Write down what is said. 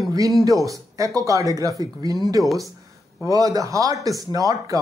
Windows, echocardiographic windows, where the heart is not